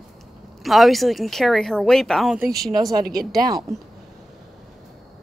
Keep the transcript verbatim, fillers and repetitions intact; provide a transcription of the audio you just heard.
Obviously can carry her weight, but I don't think she knows how to get down.